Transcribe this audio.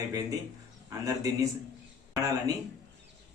అయిపోయింది. అందరు దీన్ని వాడాలని.